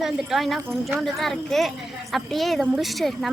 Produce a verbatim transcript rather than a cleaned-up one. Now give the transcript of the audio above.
வந்துட்டோம். இன்னும் கொஞ்சோண்டு தான் இருக்குது. அப்படியே இதை முடிச்சுட்டு நம்ம.